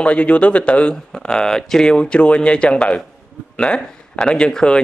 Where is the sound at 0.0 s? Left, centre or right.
Left.